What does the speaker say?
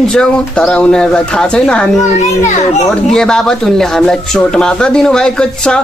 तर उनीहरूलाई थाहा छैन, हामीले भोट दिए बापत उनले हामीलाई चोट मात्र दिनुभएको छ।